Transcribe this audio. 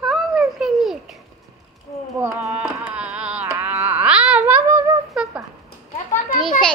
Open it.